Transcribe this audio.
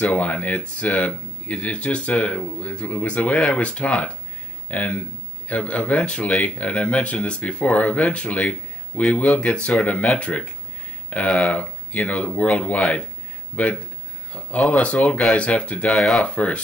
So on. It was the way I was taught, and eventually, and I mentioned this before, eventually we will get sort of metric, worldwide. But all us old guys have to die off first.